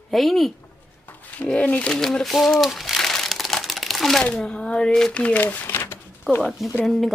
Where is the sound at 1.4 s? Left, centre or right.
Centre.